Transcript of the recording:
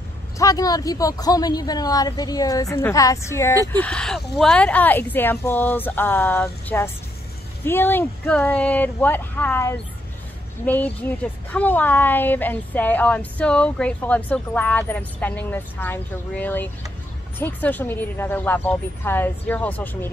Talking to a lot of people, Coleman, you've been in a lot of videos in the past year. What examples of just feeling good, what has made you just come alive and say, oh, I'm so grateful, I'm so glad that I'm spending this time to really take social media to another level, because your whole social media